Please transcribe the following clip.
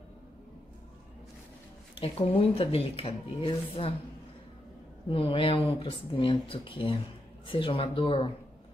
É com muita delicadeza, não é um procedimento que seja uma dor.